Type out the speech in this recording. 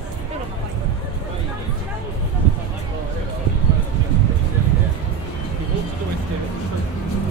He walked to the West End.